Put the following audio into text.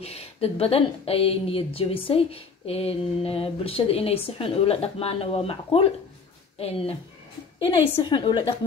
Dad badan ayay niyad jabisay. Bulshada inay si xun ula dhaqmaanna waa macquul, inay si xun ula dhaqmi.